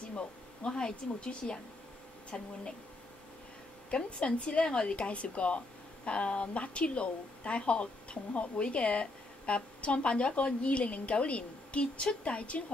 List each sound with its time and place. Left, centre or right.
0.0 s a sound: left
0.7 s speech: left
3.9 s speech: left